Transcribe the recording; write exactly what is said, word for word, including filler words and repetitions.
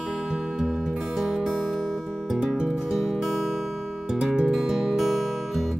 (no speech)